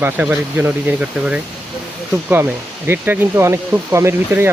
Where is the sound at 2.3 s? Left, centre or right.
Right.